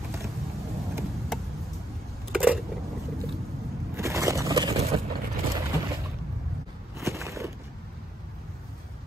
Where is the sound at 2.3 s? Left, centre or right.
Centre.